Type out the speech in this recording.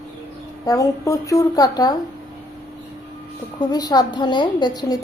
এবং প্রচুর কাটা, তো খুবই সাবধানে বেছে নিতে।